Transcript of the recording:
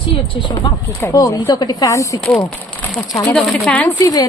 వచ్చే శోభ. ఓ, ఇదొకటి ఫ్యాన్సీ. ఓ, అబ్బా, చాలా ఇదొకటి ఫ్యాన్సీ వేర్.